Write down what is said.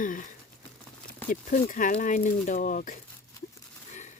เห็ดผึ้งขาลายหนึ่งดอก